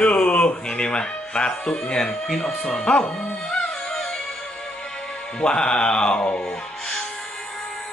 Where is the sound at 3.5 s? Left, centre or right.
Centre.